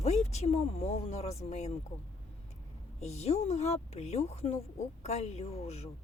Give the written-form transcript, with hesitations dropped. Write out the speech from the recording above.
Вивчимо мовну розминку. Юнга плюхнув у калюжу.